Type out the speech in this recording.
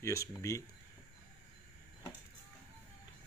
USB.